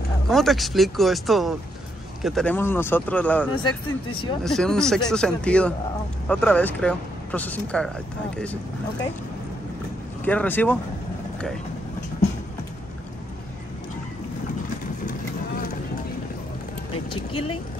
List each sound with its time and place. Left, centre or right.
0.3 s speech: centre
10.2 s speech: centre
16.9 s vehicle: centre